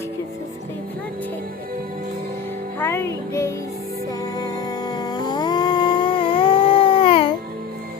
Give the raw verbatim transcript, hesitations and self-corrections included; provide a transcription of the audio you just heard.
Kimse sırayı falan çekmedim. Her neyse.